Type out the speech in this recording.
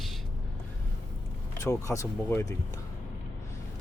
저 가서 먹어야 되겠다.